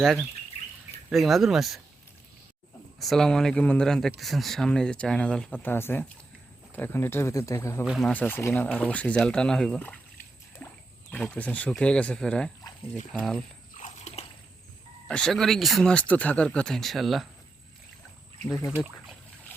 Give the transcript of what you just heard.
দেখ, এটা কি মাগুর মাছ? আসসালামু আলাইকুম বন্ধুরা, দেখতেছেন সামনে যে চায়না জাল পাতা আছে। তো এখন এটার ভিতরে দেখা হবে মাছ আছে কিনা, আর অবশ্যই জাল টানা হইব। দেখতেছেন শুকিয়ে গেছে প্রায়, এই যে খাল। আশা করি কিছু মাছ তো থাকার কথা ইনশাল্লাহ। দেখা যাক।